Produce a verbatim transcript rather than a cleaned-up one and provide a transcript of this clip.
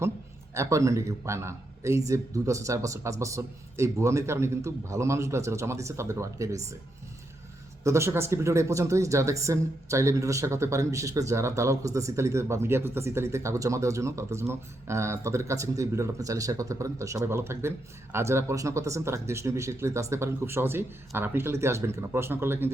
অ্যাপয়েন্টমেন্টে কেউ পায় না। এই যে দুই বছর, চার বছর, পাঁচ বছর, এই ভুয়ামির কারণে কিন্তু ভালো মানুষগুলো যারা জমা দিচ্ছে তাদেরও আটকে রয়েছে। তো দর্শক, আজকে ভিডিওটা এই পর্যন্তই। যা দেখছেন চাইলে ভিডিওটা শেয়ার করতে পারেন, বিশেষ করে যারা দালাল খুঁজতেছে ইতালিতে বা মিডিয়া খুঁজতেছে ইতালিতে কাগজ জমা দেওয়ার জন্য, তাদের জন্য তাদের কাছে কিন্তু এই ভিডিওটা আপনি চাইলে শেয়ার করতে পারেন। তো সবাই ভালো থাকবেন। আর যারা পড়াশোনা করতেছেন তারা দেশ নিয়ে বেশি ইতালিতে আসতে পারেন খুব সহজেই। আর আপনি ইতালিতে আসবেন কেন, পড়াশোনা করলে কিন্তু।